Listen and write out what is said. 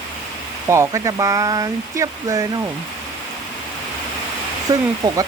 ปอกก็จะบางเจี๊ยบเลยนะผม ซึ่งปก